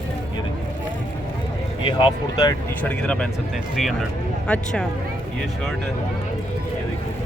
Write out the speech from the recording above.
ये देखिए, ये हाफ कुर्ता है, टी शर्ट की तरह पहन सकते हैं, 300। अच्छा। ये शर्ट है, ये देखिए।